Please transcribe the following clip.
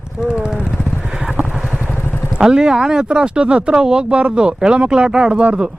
ಅಲ್ಲಿ ಆನೆ ಹತ್ರ ಅಷ್ಟೊಂದು ಹತ್ರ ಹೋಗ್ಬಾರ್ದು, ಎಳ ಮಕ್ಳ ಆಟ ಆಡಬಾರ್ದು.